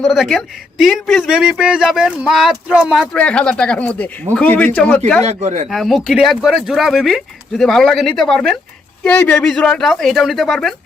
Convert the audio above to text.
বন্ধুরা দেখেন, 3 piece baby পেয়ে যাবেন মাত্র মাত্র 1000 টাকার মধ্যে। খুবই চমৎকার। হ্যাঁ, মুখিডি এক করে জোড়া বেবি, যদি ভালো লাগে নিতে পারবেন। এই বেবি জোড়াটাও এটাও নিতে পারবেন।